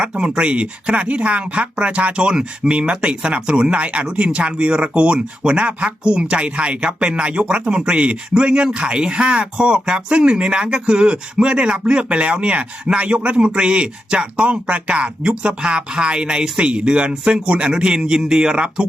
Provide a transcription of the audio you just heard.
รัฐมนตรี ขณะที่ทางพรรคประชาชนมีมติสนับสนุนนายอนุทินชาญวีรกูล หัวหน้าพรรคภูมิใจไทยครับเป็นนายกรัฐมนตรีด้วยเงื่อนไข 5 ข้อครับ ซึ่งหนึ่งในนั้นก็คือเมื่อได้รับเลือกไปแล้วเนี่ยนายกรัฐมนตรีจะต้องประกาศยุบสภาภายใน 4 เดือน ซึ่งคุณอนุทินยินดีรับทุก